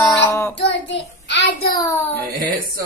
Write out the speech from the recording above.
Eso.